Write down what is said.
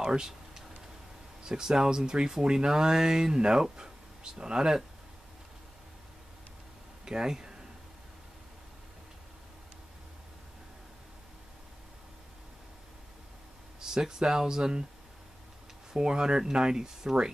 6,349. Nope. Still not it. Okay. 6,493.